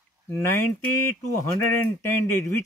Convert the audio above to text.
90 to 110 days, which